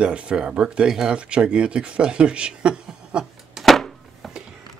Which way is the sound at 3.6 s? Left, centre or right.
Centre.